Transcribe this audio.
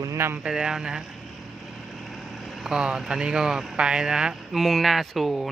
นำไปแล้วนะฮะ ก็ตอนนี้ก็ไปแล้วฮะมุ่งหน้าสู่